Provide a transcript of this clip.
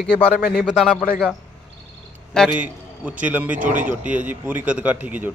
के बारे में नहीं बताना पड़ेगा। पूरी ऊंची लंबी चौड़ी झोटी है जी, पूरी कदकाठी की झोटी।